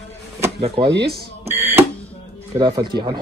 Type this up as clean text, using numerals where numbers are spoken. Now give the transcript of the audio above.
ده كويس كده قفلتيه.